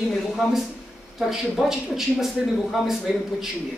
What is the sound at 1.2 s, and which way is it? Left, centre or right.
Speech, centre.